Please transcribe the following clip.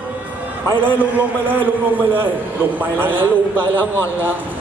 ไปเลยลุงลงไปเลยลุงลงไปเลยลุงไป ไป แล้ว แล้วลุงไปแล้วงอนแล้ว